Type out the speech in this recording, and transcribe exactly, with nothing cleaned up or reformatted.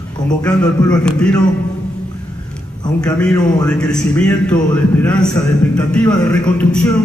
Convocando al pueblo argentino a un camino de crecimiento, de esperanza, de expectativa, de reconstrucción.